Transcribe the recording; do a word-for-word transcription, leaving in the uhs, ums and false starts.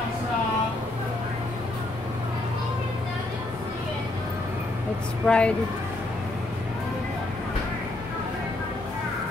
It's Friday.